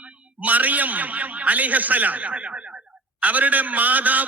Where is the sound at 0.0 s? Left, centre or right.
Right.